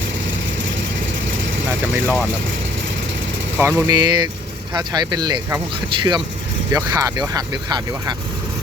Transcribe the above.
น่าจะไม่รอดแล้ว ค้อนพวกนี้ถ้าใช้เป็นเหล็กครับมันก็เชื่อมเดี๋ยวขาดเดี๋ยวหักเดี๋ยวขาดเดี๋ยวหัก